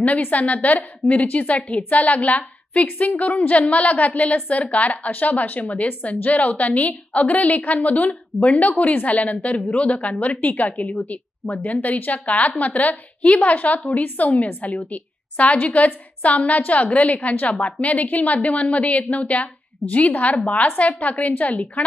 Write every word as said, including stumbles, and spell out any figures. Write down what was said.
फडणवीसांना तर मिरचीचा ठेचा लागला. फिक्सिंग करून जन्माला घातलेलं सरकार अशा भाषेमध्ये संजय राऊतांनी अग्रलेखांमधून बंडखोरी झाल्यानंतर विरोधकांवर टीका केली होती. मध्यंतरीच्या काळात मात्र ही भाषा थोडी सौम्य झाली होती. साहजिकच सामनाच्या अग्रलेखांच्या बातम्या देखील माध्यमांमध्ये येत नव्हत्या. जी धार बाळासाहेब ठाकरेंच्या लिखाणात